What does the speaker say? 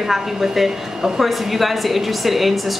Happy with it. Of course, if you guys are interested in subscribing.